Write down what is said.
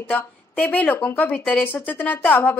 ତେବେ ଲୋକଙ୍କ ଭିତରେ ସଚେତନତା ଅଭାବ।